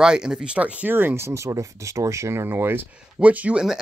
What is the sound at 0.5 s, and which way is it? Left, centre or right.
Speech, right.